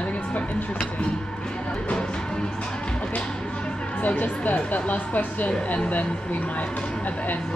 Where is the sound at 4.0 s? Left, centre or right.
Left.